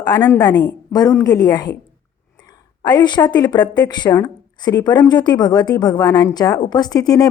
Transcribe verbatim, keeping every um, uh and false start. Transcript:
आनंदाने भरून गेली आहे. आयुष्यातील प्रत्येक क्षण श्री परमज्योती भगवती भगवानांच्या उपस्थितीने.